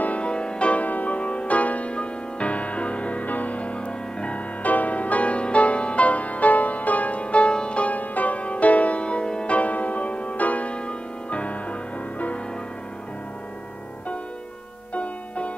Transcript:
(no speech)